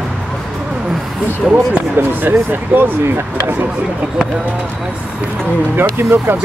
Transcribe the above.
Eu não sei, fica igualzinho. Pior que meu cabelo.